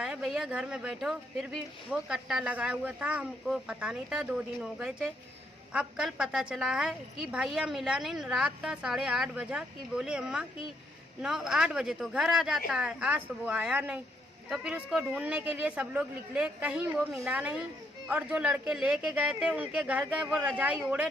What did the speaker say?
भैया घर में बैठो, फिर भी वो कट्टा लगाया हुआ था, हमको पता नहीं था। 2 दिन हो गए थे। अब कल पता चला है कि भैया मिला नहीं। रात का 8:30 बजा कि बोली अम्मा कि 9-8 बजे तो घर आ जाता है, आज तो वो आया नहीं। तो फिर उसको ढूंढने के लिए सब लोग निकले, कहीं वो मिला नहीं। और जो लड़के लेके गए थे उनके घर गए, वो रजाई ओढ़े।